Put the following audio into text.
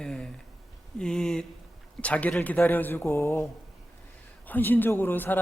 이 자기를 기다려주고 헌신적으로